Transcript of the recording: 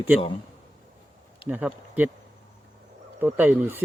7 นะครับ 7 ตัวใต้นี่